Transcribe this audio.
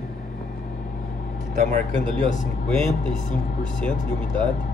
Aqui tá marcando ali, ó, 55% de umidade.